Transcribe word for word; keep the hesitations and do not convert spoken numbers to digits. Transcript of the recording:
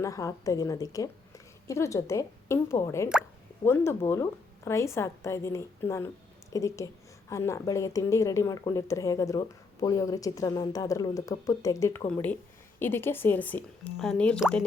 ಹಾಕ್ತಾಯಿದ್ದೀನಿ ಅದಕ್ಕೆ. ಇದ್ರ ಜೊತೆ ಇಂಪಾರ್ಟೆಂಟ್ ಒಂದು ಬೌಲು ರೈಸ್ ಹಾಕ್ತಾಯಿದ್ದೀನಿ ನಾನು ಇದಕ್ಕೆ. ಅನ್ನ ಬೆಳಗ್ಗೆ ತಿಂಡಿಗೆ ರೆಡಿ ಮಾಡ್ಕೊಂಡಿರ್ತಾರೆ ಹೇಗಾದರೂ ಪುಳಿಯೋಗರೆ, ಚಿತ್ರಾನ್ನ ಅಂತ, ಅದರಲ್ಲಿ ಒಂದು ಕಪ್ಪು ತೆಗೆದಿಟ್ಕೊಂಬಿಡಿ, ಇದಕ್ಕೆ ಸೇರಿಸಿ ಆ ನೀರು ಜೊತೆ.